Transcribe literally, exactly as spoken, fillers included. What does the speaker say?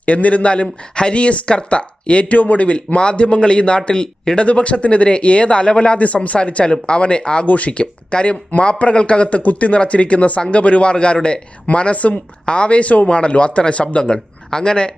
എന്നിരുന്നാലും ഹരി എസ് കർത്ത ഏറ്റവും ഒടുവിൽ മാധ്യമങ്ങൾ ഈ നാട്ടിൽ ഇടതുപക്ഷത്തിനെതിരെ ഏത് അലവലാതി സംസാരിച്ചാലും അവനെ ആഘോഷിക്കും. കാര്യം മാപ്രകൾക്കകത്ത് കുത്തി നിറച്ചിരിക്കുന്ന സംഘപരിവാറുകാരുടെ മനസ്സും ആവേശവുമാണല്ലോ അത്തരം ശബ്ദങ്ങൾ. അങ്ങനെ.